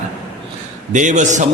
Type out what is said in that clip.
தேவ.